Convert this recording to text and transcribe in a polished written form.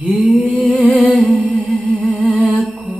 月。